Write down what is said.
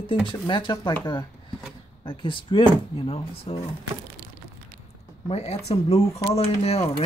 Everything should match up like his dream. So might add some blue color in there or